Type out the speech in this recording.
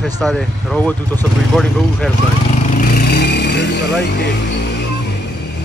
ښایسته دی، راووتو تاسو په ریکارډینګ کوو. خیر سره ویډیو ته لایک کړئ.